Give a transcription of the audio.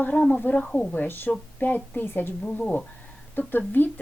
Програма вираховує, що 5 тисяч було, тобто від